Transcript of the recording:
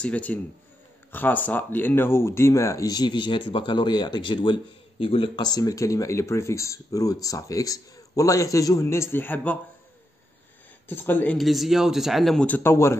بصفة خاصة، لأنه ديما يجي في شهادة البكالوريا يعطيك جدول يقول لك قسم الكلمة إلى prefix، root، suffix. والله يحتاجوه الناس اللي حابة تتقن الإنجليزية وتتعلم وتتطور.